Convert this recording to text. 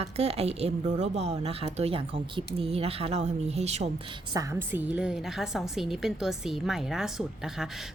Parker IM Rollerball นะคะ ตัวอย่างของคลิปนี้นะคะ เรามีให้ชม 3 สีเลยนะคะ 2 สีนี้เป็นตัวสีใหม่ล่าสุดนะคะ